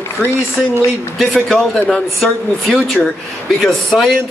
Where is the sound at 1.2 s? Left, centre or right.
Centre.